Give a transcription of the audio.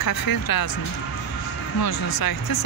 Кафе разные. Можно зайти.